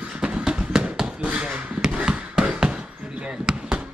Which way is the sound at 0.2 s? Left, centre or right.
Centre.